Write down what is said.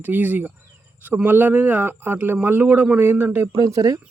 ఈజీగా. సో మళ్ళీ అనేది అట్లే మళ్ళీ కూడా మనం ఏంటంటే ఎప్పుడైనా సరే.